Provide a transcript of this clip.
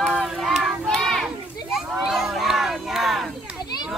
Yan.